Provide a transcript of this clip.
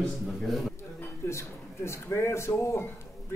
Das quer so.